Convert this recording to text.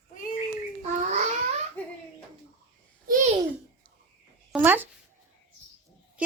তোমার?